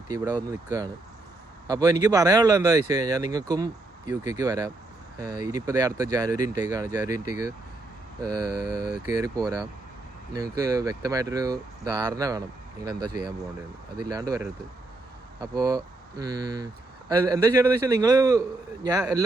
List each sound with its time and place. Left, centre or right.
1.7 s a man's voice: centre
8.4 s mantra: right
9.1 s a man's voice: centre